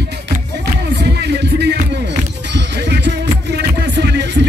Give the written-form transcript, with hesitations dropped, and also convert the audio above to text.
Wobɔ wo nsɛm a yɛtumi yɛ mo. Mepakyɛ wo nsɛm no kɔ so a yɛtumi.